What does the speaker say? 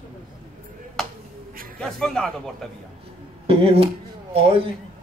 Chi ha sfondato porta via.